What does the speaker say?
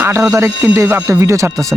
18 তারিখ কিন্তু আপনি ভিডিও ছাড়তেছেন।